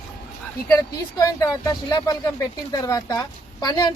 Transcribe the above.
ఇక్కడ తీసుకున్న తర్వాత శిలాఫలకం పెట్టిన తర్వాత పని.